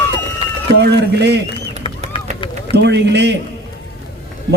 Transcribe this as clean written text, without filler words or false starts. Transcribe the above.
தோழர்களே, தோழிகளே.